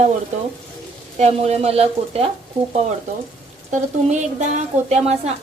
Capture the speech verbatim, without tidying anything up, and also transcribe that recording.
आवडतो, त्यामुळे मला कोत्या खूप आवडतो. तर तुम्ही एकदा कोत्या मासा.